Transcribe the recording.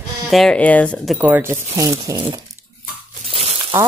There is the gorgeous painting.